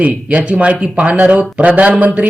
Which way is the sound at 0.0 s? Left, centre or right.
Right.